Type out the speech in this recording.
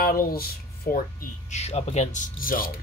Battles for each up against Zone.